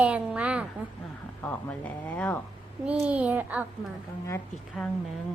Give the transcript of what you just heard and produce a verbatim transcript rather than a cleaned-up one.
งมากนะ อ่ะออกมาแล้ว นี่ออกมา ก็งัดอีกข้างหนึ่ง